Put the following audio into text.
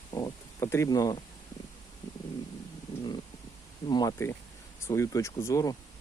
От. Потрібно мати свою точку зору.